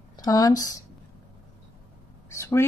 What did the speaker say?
times 3.